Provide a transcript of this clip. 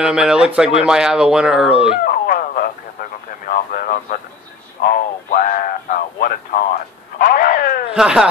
It looks like we might have a winner early. Oh, okay, they're going to pin me off that. I was about to, oh, wow. What a taunt. Oh!